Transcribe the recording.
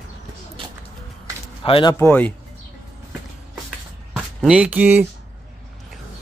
Hai înapoi. Niki!